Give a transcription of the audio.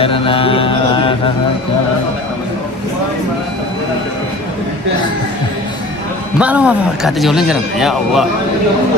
Maaluma fakkaata ijoolleen jiran yaa Allah.